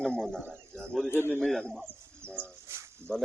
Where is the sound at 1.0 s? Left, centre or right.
Left.